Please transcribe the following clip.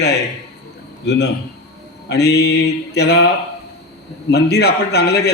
आहे जुनं आणि त्याला मंदिर आपण चांगलं केलं.